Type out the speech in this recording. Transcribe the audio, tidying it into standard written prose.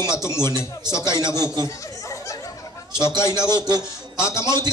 Tumuone. Cokai na gũkũ, cokai na gũkũ. Akamau.